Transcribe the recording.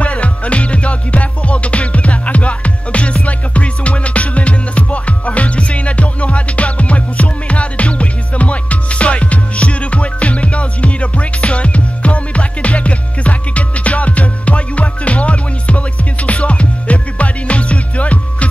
Better. I need a doggy bath for all the flavor that I got. I'm just like a freezer when I'm chilling in the spot. I heard you saying I don't know how to grab a mic. Well, show me how to do it. Here's the mic. Sight. You should've went to McDonald's, you need a break, son. Call me Black and Decker, cause I could get the job done. Why you acting hard when you smell like skin so soft? Everybody knows you're done, cause